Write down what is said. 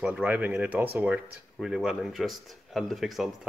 while driving, and it also worked really well and just held the fix all the time.